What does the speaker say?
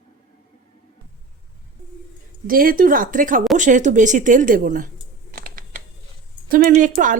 যেহেতু রাত্রে খাবো সেহেতু বেশি তেল দেব না। প্রথমে আমি একটু আলু।